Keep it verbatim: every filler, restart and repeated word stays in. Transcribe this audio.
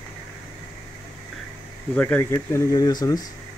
Dudak hareketlerini görüyorsunuz.